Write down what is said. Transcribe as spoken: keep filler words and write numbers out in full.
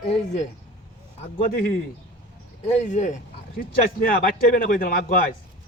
এই যে। আগুয়া দিহি। এই যে। ইচ্ছাইস না, বাচ্চাইবে না কই দিলাম, আগুয়াইস।